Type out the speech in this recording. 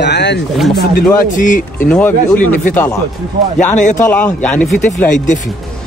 المفروض دلوقتي ان هو بيقول ان في طلعه. يعني إيه طلعه؟ يعني في طفل هيتدفن.